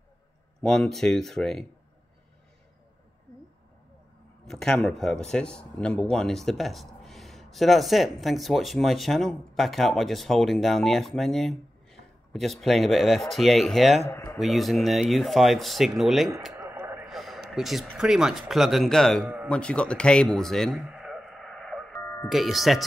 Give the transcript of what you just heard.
1, 2, 3. For camera purposes, number 1 is the best. So that's it. Thanks for watching my channel. Back out by just holding down the F menu. We're just playing a bit of FT8 here. We're using the U5 Signalink, which is pretty much plug and go. Once you've got the cables in, get your settings.